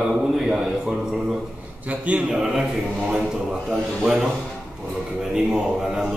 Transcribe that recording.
Uno y a jugar mejor el básquet. La verdad que es un momento bastante bueno, por lo que venimos ganando.